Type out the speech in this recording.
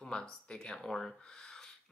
2 months they can earn.